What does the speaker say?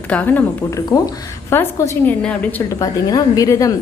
நம்ம போட்டிருக்கோம். First question என்ன அப்படின்னு சொல்லிட்டு பார்த்தீங்கன்னா, விரதம்.